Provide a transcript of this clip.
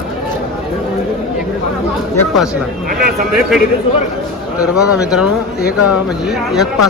1.5 लाख. तर बघा मित्रांनो, एक म्हणजे 1.5.